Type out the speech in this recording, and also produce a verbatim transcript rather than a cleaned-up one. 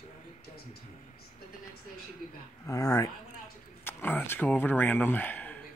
All right, let's go over to random.